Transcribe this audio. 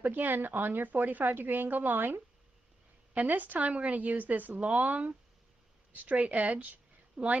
Again on your 45-degree angle line, and this time we're going to use this long straight edge, line.